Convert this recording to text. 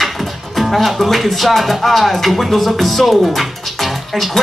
I have to look inside the eyes, the windows of the soul, and